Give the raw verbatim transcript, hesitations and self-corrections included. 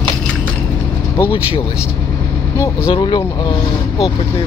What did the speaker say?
Получилось. Ну, за рулем э, опытный.